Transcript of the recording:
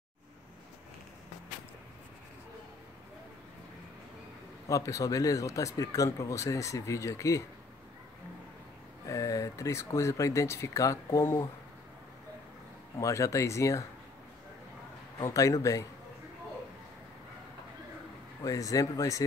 Olá pessoal, beleza? Vou estar explicando para vocês nesse vídeo aqui três coisas para identificar como uma jataizinha não está indo bem. O exemplo vai ser